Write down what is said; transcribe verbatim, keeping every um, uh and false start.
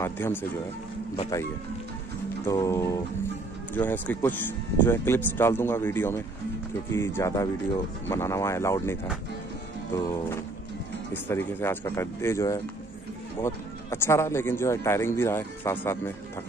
माध्यम से जो है बताई है। तो जो है इसकी कुछ जो है क्लिप्स डाल दूंगा वीडियो में, क्योंकि ज़्यादा वीडियो बनाना वहाँ अलाउड नहीं था। तो इस तरीके से आज का डे जो है बहुत अच्छा रहा, लेकिन जो है टायरिंग भी रहा है साथ साथ में, थका।